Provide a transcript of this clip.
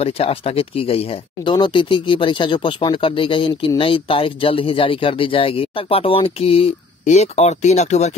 परीक्षा स्थगित की गई है। दोनों तिथि की परीक्षा जो पोस्टपोन कर दी गई है, इनकी नई तारीख जल्द ही जारी कर दी जाएगी। तक पार्ट 1 की 1 और 3 अक्टूबर के।